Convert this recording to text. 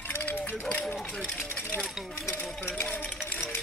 Wielki Piątek, Wielką Sobotę.